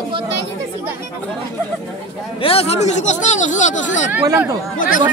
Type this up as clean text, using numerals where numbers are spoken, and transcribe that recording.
এ স্বামী কিছু কষ্ট না, 10,000 10,000 কইলাম তো।